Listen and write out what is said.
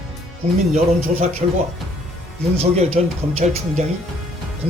국민 여론조사 결과 윤석열 전 검찰총장이